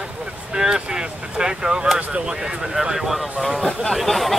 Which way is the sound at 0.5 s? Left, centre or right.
Right.